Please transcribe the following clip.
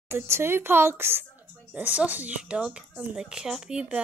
The two pugs, the sausage dog and the capybara.